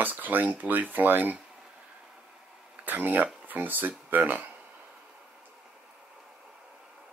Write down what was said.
Nice clean blue flame coming up from the Superburner.